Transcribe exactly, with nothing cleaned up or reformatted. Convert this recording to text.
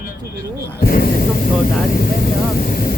이쪽으로. 이제 좀 더 날이 새면.